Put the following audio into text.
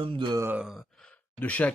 De chaque.